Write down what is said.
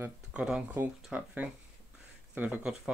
God uncle type thing instead of a godfather.